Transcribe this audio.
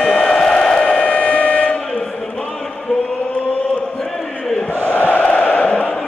17 Marko Tejić.